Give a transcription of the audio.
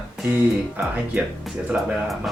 ที่ให้เกียรติเสียสละเวลามา